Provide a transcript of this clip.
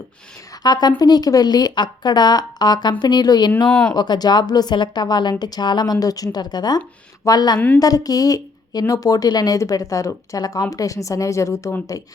ఆ కంపెనీకి వెళ్ళి అక్కడ ఆ కంపెనీలో ఎన్నో ఒక జాబ్లో సెలెక్ట్ అవ్వాలంటే చాలామంది వచ్చుంటారు కదా, వాళ్ళందరికీ ఎన్నో పోటీలు అనేది పెడతారు. చాలా కాంపిటీషన్స్ అనేవి జరుగుతూ ఉంటాయి.